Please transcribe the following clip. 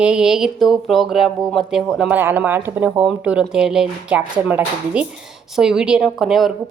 ಹೇಗಿತ್ತು ಪ್ರೋಗ್ರಾಮು ಮತ್ತು ನಮ್ಮ ಆಂಟಿ ಮನೆ ಹೋಮ್ ಟೂರ್ ಅಂತ ಹೇಳಿ ಕ್ಯಾಪ್ಚರ್ ಮಾಡಾಕಿದ್ದೀವಿ. ಸೊ ಈ ವಿಡಿಯೋನ ಕೊನೆವರೆಗೂ.